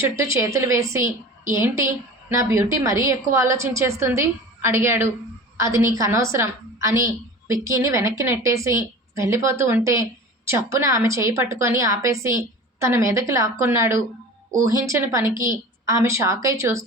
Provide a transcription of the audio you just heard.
చుట్టూ చేతులు వేసి, ఏంటి నా బ్యూటీ మరీ ఎక్కువ ఆలోచించేస్తుంది అడిగాడు. అది నీకు అనవసరం అని విక్కీని వెనక్కి నెట్టేసి వెళ్ళిపోతూ ఉంటే చప్పున ఆమె చేయి పట్టుకొని ఆపేసి తన మీదకి లాక్కున్నాడు. ఊహించని పనికి ఆమె షాక్ అయి చూస్తూ.